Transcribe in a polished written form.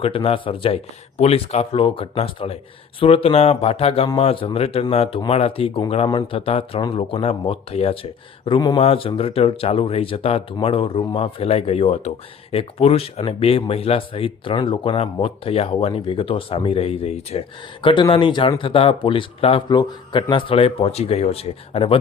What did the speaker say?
ઘટના સર્જાઈ, પોલીસ કાફલો ઘટના સ્થળે. સુરતના ભાઠા ગામમાં જનરેટરના ધુમાડાથી ગૂંગળામણ થતાં ત્રણ લોકોના મોત થયા છે. રૂમમાં જનરેટર ચાલુ રહી જતા ધુમાડો રૂમમાં ફેલાઈ ગયો હતો. એક પુરુષ અને બે મહિલા સહિત ત્રણ લોકોના મોત થયા હોવાની વિગતો સામે રહી રહી છે. ઘટનાની જાણ થતાં પોલીસ કાફલો ઘટના સ્થળે પહોંચી ગયો છે અને.